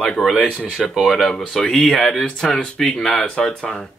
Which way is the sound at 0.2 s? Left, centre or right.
Centre.